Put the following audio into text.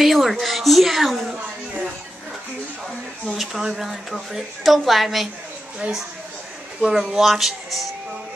Baylor, yeah! That was probably really inappropriate. Don't flag me, please. Whoever watches this.